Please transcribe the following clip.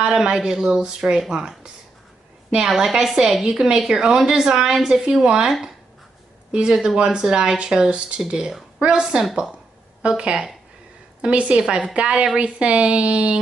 Bottom, I did little straight lines. Now, like I said, you can make your own designs if you want. These are the ones that I chose to do. Real simple. Okay, let me see if I've got everything.